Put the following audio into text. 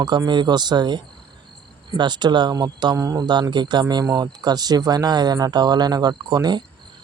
ముఖం మీదకి వస్తుంది డస్ట్ లాగా మొత్తం. దానికి ఇట్లా మేము కర్చీఫ్ అయినా ఏదైనా టవల్ అయినా కట్టుకొని.